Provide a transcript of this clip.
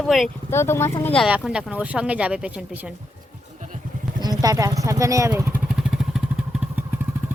পড়ে তো তোমার সঙ্গে যাবে এখন, দেখো ওর সঙ্গে যাবে পেছন পেছন। টাটা, সাবধানে যাবে।